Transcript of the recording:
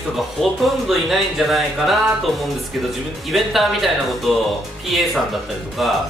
人がほとんどいないんじゃないかなと思うんですけど、自分イベンターみたいなことを PA さんだったりとか。